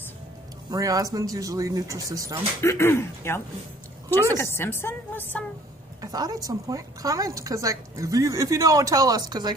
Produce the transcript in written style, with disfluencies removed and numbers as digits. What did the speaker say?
Marie Osmond's usually Nutrisystem. Yep. Jessica Simpson was some. I thought at some point. Comment, because if you know, tell us, because I